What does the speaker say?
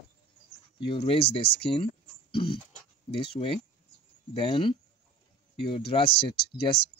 You raise the skin this way, then you brush it just.